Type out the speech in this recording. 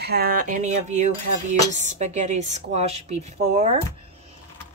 Any of you have used spaghetti squash before.